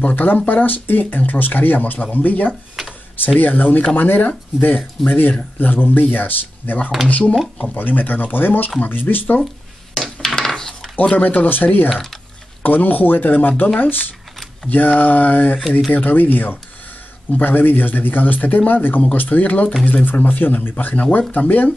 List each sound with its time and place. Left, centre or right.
0.1 s speech: left
2.8 s tick-tock: centre
3.3 s speech: left
9.9 s a sound: centre
11.2 s speech: left
11.9 s speech: centre
12.6 s speech: left